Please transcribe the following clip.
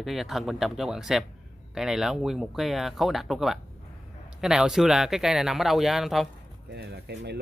Cái thân bên trong cho các bạn xem. Cây này là nguyên một cái khối đặc luôn các bạn. Cái này hồi xưa là cái cây này nằm ở đâu vậy anh Thông? Cái này là cây mai.